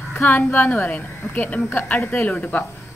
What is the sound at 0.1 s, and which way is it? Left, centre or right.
Speech, left.